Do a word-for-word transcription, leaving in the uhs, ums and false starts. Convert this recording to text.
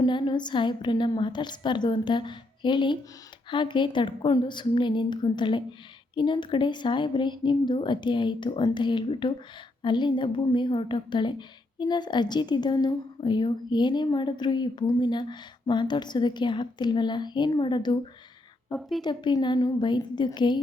ನಾನು ಸಾಹೇಬ್ರನ್ನ ಮಾತಾಡಿಸ್ಬಾರ್ದು ಅಂತ ಹೇಳಿ ಹಾಗೆ ತಡ್ಕೊಂಡು ಸುಮ್ಮನೆ ನಿಂತ್ಕೊತಾಳೆ. ಇನ್ನೊಂದು ಕಡೆ ಸಾಹೇಬ್ರೆ ನಿಮ್ಮದು ಅತಿ ಆಯಿತು ಅಂತ ಹೇಳಿಬಿಟ್ಟು ಅಲ್ಲಿಂದ ಭೂಮಿ ಹೊರಟೋಗ್ತಾಳೆ. ಇನ್ನು ಅಜಿತ್ ಇದ್ದವನು, ಅಯ್ಯೋ ಏನೇ ಮಾಡಿದ್ರು ಈ ಭೂಮಿನ ಮಾತಾಡ್ಸೋದಕ್ಕೆ ಆಗ್ತಿಲ್ವಲ್ಲ, ಏನು ಮಾಡೋದು, ಅಪ್ಪಿ ತಪ್ಪಿ ನಾನು ಬೈದಿದ್ದಕ್ಕೆ.